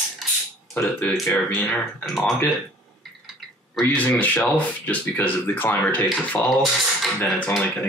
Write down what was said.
Put it through the carabiner and lock it. We're using the shelf just because if the climber takes a fall, then it's only going to